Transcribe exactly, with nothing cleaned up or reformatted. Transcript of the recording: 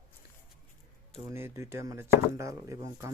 তো উনি দুইটা মানে চান্ডাল এবং।